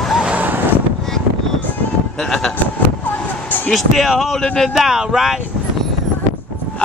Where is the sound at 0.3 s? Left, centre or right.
Right.